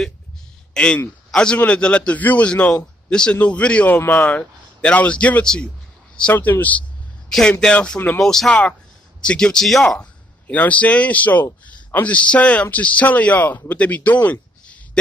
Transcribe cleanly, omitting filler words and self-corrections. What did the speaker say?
And I just wanted to let the viewers know this is a new video of mine that I was giving to you. Something came down from the Most High to give to y'all. You know what I'm saying? So I'm just telling y'all what they be doing.